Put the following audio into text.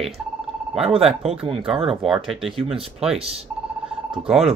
Why will that Pokemon Gardevoir take the human's place? The